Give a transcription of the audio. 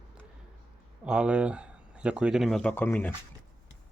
Ale jako jedyny miał dwa kominy.